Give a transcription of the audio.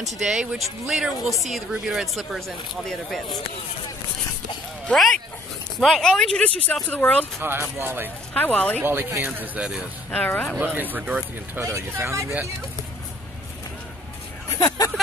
Today, which later we'll see the ruby red slippers and all the other bits. Right! Right. Oh, introduce yourself to the world. Hi, I'm Wally. Hi, Wally. Wally, Kansas, that is. All right, Wally. I'm looking for Dorothy and Toto. You found them yet?